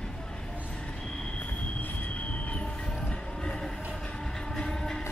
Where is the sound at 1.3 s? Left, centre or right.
Left; by 5.0 s centre.